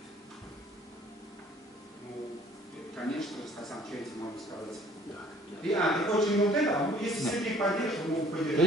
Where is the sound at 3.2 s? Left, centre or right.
Centre.